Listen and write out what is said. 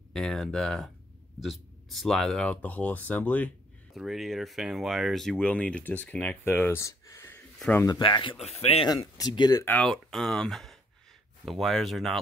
And just slide out the whole assembly. The radiator fan wires, you will need to disconnect those from the back of the fan to get it out. The wires are not